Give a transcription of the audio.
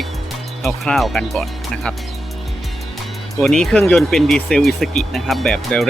คร่าวๆกันก่อนนะครับ ตัวนี้เครื่องยนต์เป็นดีเซลอิสกินะครับแบบ